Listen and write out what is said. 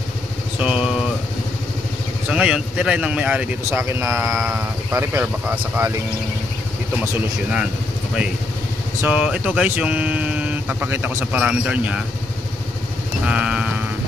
So sa ngayon, try ng may-ari dito sa akin na ipa-repair, baka sakaling dito masolusyonan. Okay. So ito guys, yung papakita ko sa parameter niya.